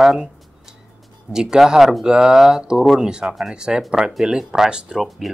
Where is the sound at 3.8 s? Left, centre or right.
Centre.